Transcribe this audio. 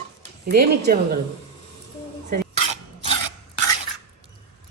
இதே மிச்சம் உங்களுக்கு. சரி.